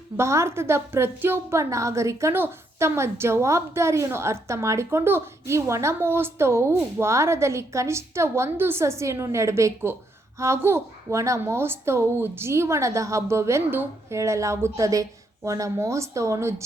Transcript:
ಭಾರತದ ಪ್ರತಿಯೊಬ್ಬ ನಾಗರಿಕನು ತಮ್ಮ ಜವಾಬ್ದಾರಿಯನ್ನು ಅರ್ಥ ಮಾಡಿಕೊಂಡು ಈ ವನ ಮಹೋತ್ಸವವು ವಾರದಲ್ಲಿ ಕನಿಷ್ಠ ಒಂದು ಸಸಿಯನ್ನು ನೆಡಬೇಕು ಹಾಗೂ ವನ ಮಹೋತ್ಸವವು ಜೀವನದ ಹಬ್ಬವೆಂದು ಹೇಳಲಾಗುತ್ತದೆ. ವನ ಮಹೋತ್ಸವವನ್ನು.